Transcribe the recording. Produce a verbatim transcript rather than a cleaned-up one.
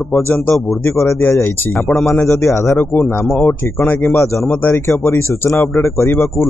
ପର୍ଯ୍ୟନ୍ତ ବୃଦ୍ଧି କରିଦିଆଯାଇଛି। ଆପଣମାନେ ଯଦି ଆଧାରକୁ ନାମ ଓ ଠିକଣା କିମ୍ବା ଜନ୍ମ ତାରିଖ ପରି ସୂଚନା ଅପଡେଟ୍ କରିବାକୁ।